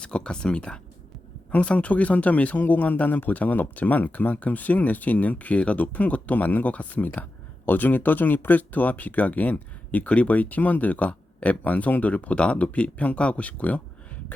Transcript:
것 같습니다. 항상 초기 선점이 성공한다는 보장은 없지만 그만큼 수익 낼 수 있는 기회가 높은 것도 맞는 것 같습니다. 어중이 떠중이 프로젝트와 비교하기엔 이 그리버의 팀원들과 앱 완성도를 보다 높이 평가하고 싶고요.